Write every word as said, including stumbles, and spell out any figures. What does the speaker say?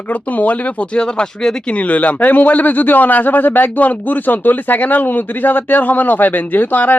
তো মোবাইল পঁচিশ হাজার পাঁচশো টাকা দিয়ে কিনি লইলাম। এই মোবাইল যদি অন আশেপাশে ব্যাগ দোকানত ঘুরিছন, তাহলে সেকেন্ড হ্যান্ড উনত্রিশ হাজার টাকার সময় নপাইবেন, যেহেতু আর।